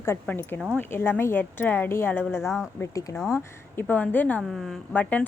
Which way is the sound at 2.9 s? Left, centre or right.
Left.